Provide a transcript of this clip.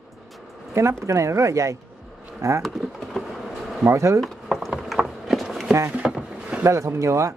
Cái nắp cái này nó rất là dày. Đó. Mọi thứ ha. Đây là thùng nhựa.